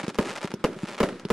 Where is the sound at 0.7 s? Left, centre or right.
Centre.